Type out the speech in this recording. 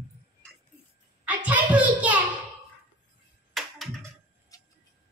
अच्छा ठीक है।